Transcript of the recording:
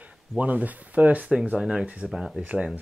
One of the first things I notice about this lens